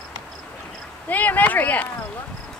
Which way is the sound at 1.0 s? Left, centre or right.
Left.